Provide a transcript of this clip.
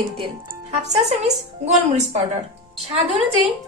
তেল, হাফ চা চামচ গোলমরিচ পাউডার, স্বাদ অনুযায়ী।